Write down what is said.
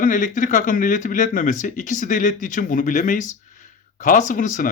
Elektrik akımını iletip iletmemesi, ikisi de ilettiği için bunu bilemeyiz. K sıvısına